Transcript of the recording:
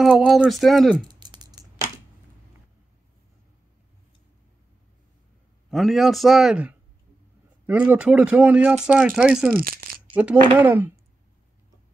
How Wilder's standing. On the outside. They're going to go toe-to-toe on the outside. Tyson with the momentum.